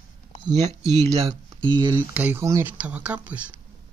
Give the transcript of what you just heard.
Ya, y el callejón estaba acá, pues.